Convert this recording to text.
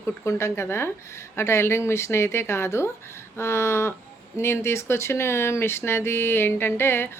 కుట్టుకుంటాం కదా, ఆ tailoring machine అయితే కాదు. నేను తీసుకొచ్చిన మిషన్ అది ఏంటంటే